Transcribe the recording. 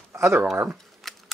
Other arm.